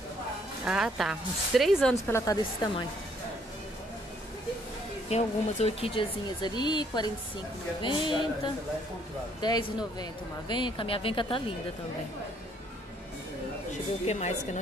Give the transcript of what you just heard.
Ah, tá. Uns 3 anos pra ela tá desse tamanho. Tem algumas orquídeazinhas ali, 45,90. 10,90 uma venca. Minha venca tá linda também. Deixa eu ver o que mais que nós